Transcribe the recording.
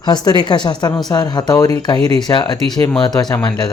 हस्तरेखाशास्त्रानुसार हातावरील काही रेषा अतिशय महत्त्वाच्या मानल्या जातात.